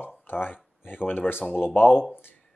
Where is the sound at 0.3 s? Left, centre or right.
Left.